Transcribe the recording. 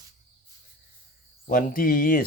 วันที่